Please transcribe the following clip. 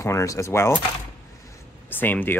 Corners as well. Same deal.